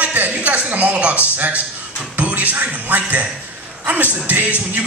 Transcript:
Like that. You guys think I'm all about sex or booty. It's not even like that. I miss the days when you